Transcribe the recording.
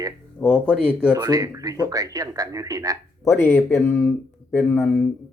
โอ้พอดีเกิด ตัวเลขสิอยู่ใกล้เคียงกันจังซี่นะ พอดีเป็นอัน